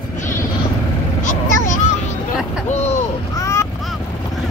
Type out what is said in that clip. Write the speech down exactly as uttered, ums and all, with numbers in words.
It's so exciting. Whoa.